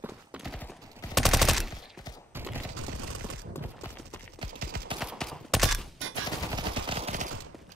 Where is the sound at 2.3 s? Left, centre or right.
Centre.